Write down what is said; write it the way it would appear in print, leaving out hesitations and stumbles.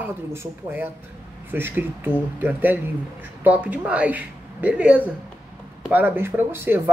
Rodrigo, eu sou poeta, sou escritor, tenho até livro. Top demais. Beleza. Parabéns pra você.